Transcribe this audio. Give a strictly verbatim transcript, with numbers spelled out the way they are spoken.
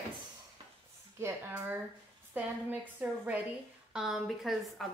Let's get our stand mixer ready, um, because